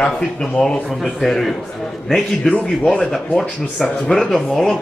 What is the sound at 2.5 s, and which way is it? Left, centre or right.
Speech, centre.